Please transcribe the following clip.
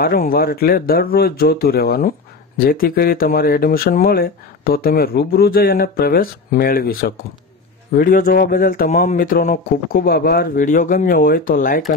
વારંવાર એટલે દરરોજ જોતું રહેવાનું, જેથી કરી તમારે એડમિશન મળે તો તમે રૂબરૂ જઈ અને પ્રવેશ મેળવી શકો. વિડીયો જોવા બદલ તમામ મિત્રોનો ખૂબ ખૂબ આભાર. વિડીયો ગમ્યો હોય તો લાઇક.